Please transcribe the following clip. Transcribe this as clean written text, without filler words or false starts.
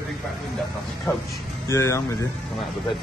Big back window, like a coach. Yeah, I'm with you. Come out of the bed.